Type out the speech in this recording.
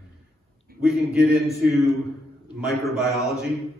We can get into microbiology.